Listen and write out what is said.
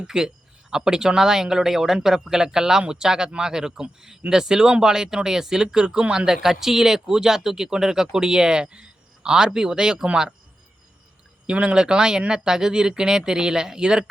அப்படி சொன்னால் தான் எங்களுடைய உடன்பிறப்புகளுக்கெல்லாம் உற்சாகமாக இருக்கும். இந்த சிலுவம்பாளையத்தினுடைய சிலுக்கிற்கும் அந்த கட்சியிலே கூஜா தூக்கி கொண்டிருக்கக்கூடிய RB Udhayakumar இவனுங்களுக்கெல்லாம் என்ன தகுதி இருக்குன்னே தெரியல. இதற்கு.